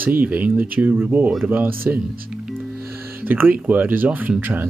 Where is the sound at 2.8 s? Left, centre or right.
Right.